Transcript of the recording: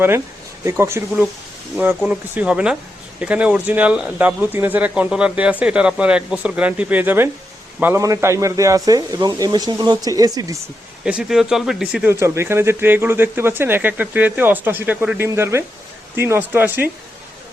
পারেন। এই ককশিটগুলো কোনো কিছুই হবে না। এখানে অরিজিনাল W3001 controller দেওয়া আছে, এটার আপনারা 1 বছর গ্যারান্টি পেয়ে যাবেন। ভালো মানের টাইমার দেওয়া আছে এবং এই মেশিনগুলো হচ্ছে এসি ডিসি, এসিতেও চলবে, ডিসিতেও চলবে। এখানে যে ট্রেগুলো দেখতে পাচ্ছেন, এক একটা ট্রেতে 88টা করে ডিম ধরবে, 3 88।